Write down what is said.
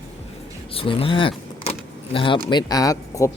สวยมาก นะครับเม็ดอาร์คครบ